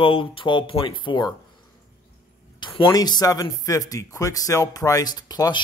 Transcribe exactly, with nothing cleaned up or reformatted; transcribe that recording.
twelve point four. twenty-seven fifty, quick sale priced plus.